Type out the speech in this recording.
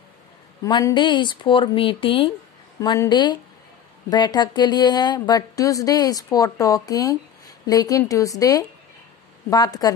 Monday is for meeting, Monday बैठक के लिए है। But Tuesday is for talking, लेकिन ट्यूसडे बात करने।